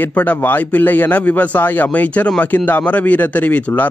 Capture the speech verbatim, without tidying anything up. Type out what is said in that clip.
ஏற்பட வாய்ப்பில்லை என விவசாய அமைச்சர் மஹிந்த அமரவீர தெரிவித்துள்ளார்.